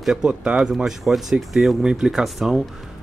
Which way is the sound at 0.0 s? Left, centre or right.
Centre.